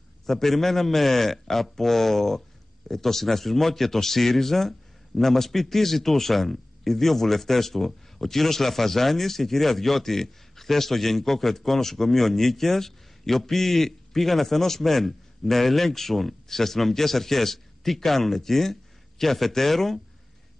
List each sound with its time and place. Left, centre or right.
0.3 s speech: centre